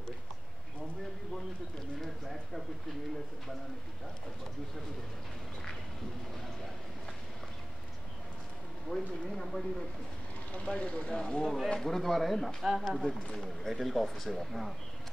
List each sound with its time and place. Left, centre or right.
2.0 s clip-clop: centre
8.8 s speech: centre
10.5 s speech: left; by 14.7 s centre